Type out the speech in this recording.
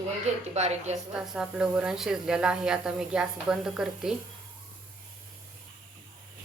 घेते बारीक गॅस. असं आपलं वरण शिजलेलं आहे. आता मी गॅस बंद करते.